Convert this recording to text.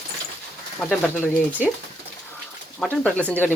Mutton பிரட்டல் ready ஆயிடுச்சு. Mutton பிரட்டல் செஞ்சு காட்டி.